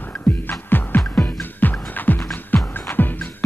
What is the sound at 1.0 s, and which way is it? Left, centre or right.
Music, centre.